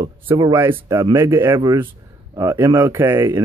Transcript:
Civil rights, Medgar Evers, MLK, and